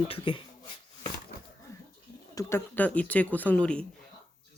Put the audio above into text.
두 개. 뚝딱뚝딱 입체 고성놀이.